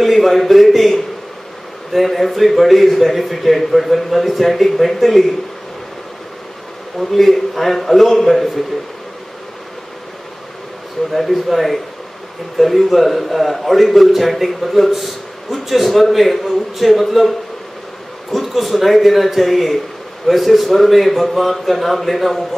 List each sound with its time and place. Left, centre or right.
0.0 s a sound: centre
1.9 s a man's voice: centre
7.0 s a man's voice: centre
11.1 s a man's voice: centre